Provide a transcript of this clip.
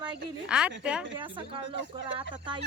नाही गेली. आत्या. उद्या सकाळ लवकर आता ताई.